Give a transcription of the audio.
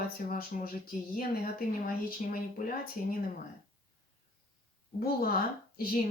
В вашому житті є негативні магічні маніпуляції? Ні, немає. Була жінка.